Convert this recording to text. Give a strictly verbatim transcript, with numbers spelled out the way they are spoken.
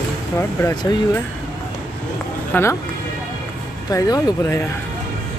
और बड़ा अच्छा व्यू है, है ना? पहली दफ़ा ऊपर आया।